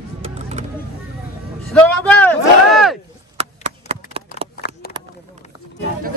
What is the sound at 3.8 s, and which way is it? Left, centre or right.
Chop, centre.